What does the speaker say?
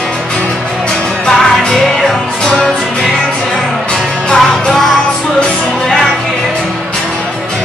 My hands were demanding, my thoughts were so lacking.